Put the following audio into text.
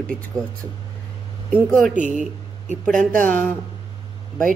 కుట్టించుకోవచ్చు. ఇంకోటి, ఇప్పుడంతా బయట.